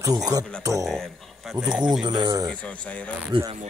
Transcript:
Tuu kattoo. Tuu kuuntelee. Kisoissa ei ole mitään.